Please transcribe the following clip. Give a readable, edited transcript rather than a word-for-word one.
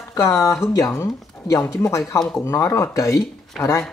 Hướng dẫn dòng 9120 cũng nói rất là kỹ ở đây.